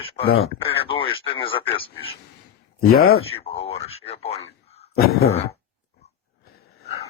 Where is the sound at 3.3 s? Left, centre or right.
Left.